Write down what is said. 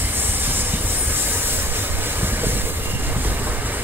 (no speech)